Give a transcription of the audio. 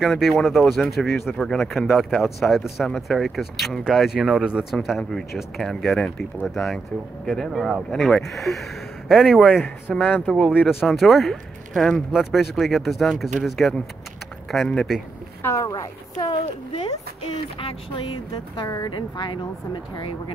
Going to be one of those interviews that we're going to conduct outside the cemetery because, guys, you notice that sometimes we just can't get in. People are dying to get in or out. Anyway, Samantha will lead us on tour, and let's basically get this done because it is getting kind of nippy. All right, so this is actually the third and final cemetery we're going